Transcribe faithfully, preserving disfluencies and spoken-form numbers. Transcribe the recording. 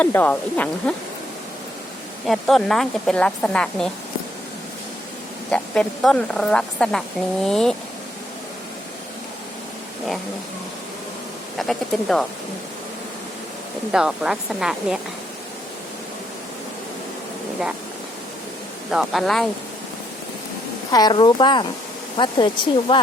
ดอกอีหยังฮะ เนี่ยต้นนางจะเป็นลักษณะนี้ จะเป็นต้นลักษณะนี้ เนี่ยเนี่ย แล้วก็จะเป็นดอก เป็นดอกลักษณะเนี่ย นี่แหละ ดอกอะไร ใครรู้บ้างว่าเธอชื่อว่า